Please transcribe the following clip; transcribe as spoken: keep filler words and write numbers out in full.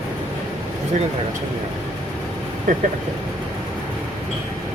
구색은 잘 갖췄네요.